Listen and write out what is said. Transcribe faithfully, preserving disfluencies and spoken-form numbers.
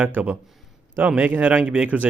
Ayakkabı. Tamam mı? Herhangi bir ek özellik.